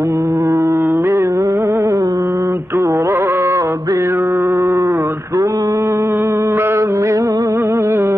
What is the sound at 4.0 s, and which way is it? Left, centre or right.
Mantra, right.